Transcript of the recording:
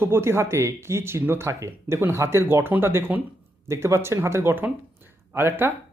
পশুপতি হাতে কি চিহ্ন থাকে? দেখুন হাতের গঠনটা দেখুন, দেখতে পাচ্ছেন হাতের গঠন, আর একটা।